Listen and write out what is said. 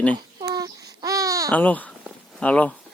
Nih. Halo. Halo.